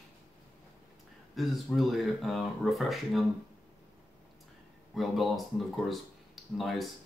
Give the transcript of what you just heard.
This is really refreshing and well balanced, and of course nice.